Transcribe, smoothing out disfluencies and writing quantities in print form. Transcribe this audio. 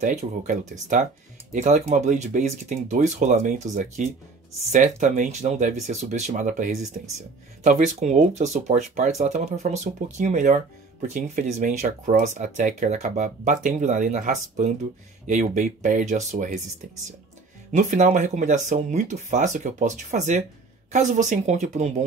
Que eu quero testar. E é claro que uma Blade Base que tem dois rolamentos aqui certamente não deve ser subestimada para resistência. Talvez com outras support parts ela tenha uma performance um pouquinho melhor, porque infelizmente a Cross Attacker acaba batendo na arena, raspando, e aí o Bey perde a sua resistência. No final, uma recomendação muito fácil que eu posso te fazer: caso você encontre por um bom